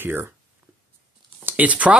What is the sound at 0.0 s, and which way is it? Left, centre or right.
Speech, right.